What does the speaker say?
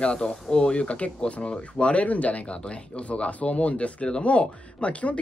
かなというか、結構割れるんじゃないかなとね、予想がそう思うんですけれども、まあ基本的